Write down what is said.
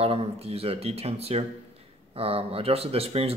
Bottom of these detents here. Adjusted the springs.